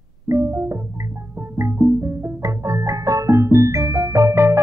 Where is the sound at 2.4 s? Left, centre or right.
Right.